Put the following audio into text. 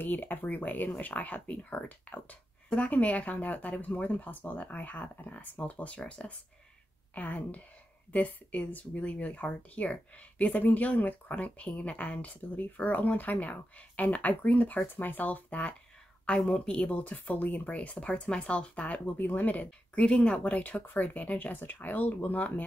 Every way in which I have been hurt out. So back in May, I found out that it was more than possible that I have MS, multiple sclerosis. And this is really, really hard to hear because I've been dealing with chronic pain and disability for a long time now. And I've grieved the parts of myself that I won't be able to fully embrace, the parts of myself that will be limited, grieving that what I took for advantage as a child will not